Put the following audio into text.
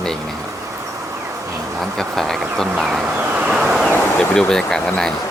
เองนะครับ ร้านกาแฟกับต้นไม้ เดี๋ยวไปดูบรรยากาศด้านใน